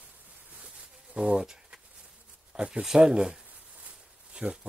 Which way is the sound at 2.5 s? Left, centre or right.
Centre.